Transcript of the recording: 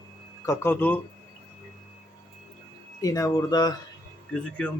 Kakadu yine burada gözüküyor mu?